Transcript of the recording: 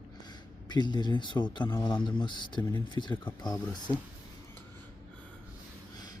Pilleri soğutan havalandırma sisteminin filtre kapağı burası.